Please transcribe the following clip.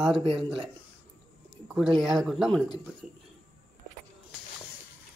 6 பேருந்தில் கூட்டல் 7 கூட்டினா 331.